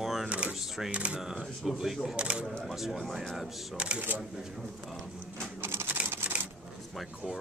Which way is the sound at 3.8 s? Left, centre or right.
Right.